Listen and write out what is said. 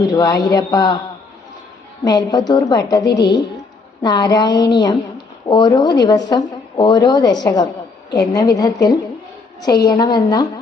ഗുരുവായൂരപ്പ. മേൽപ്പത്തൂർ ഭട്ടതിരി നാരായണീയം ഓരോ ദിവസം ഓരോ ദശകം എന്ന വിധത്തിൽ ചെയ്യണമെന്ന